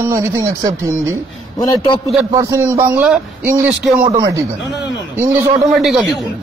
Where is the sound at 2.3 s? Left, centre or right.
Centre.